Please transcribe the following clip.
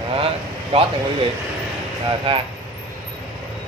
Đó, có nha quý vị. Rồi pha.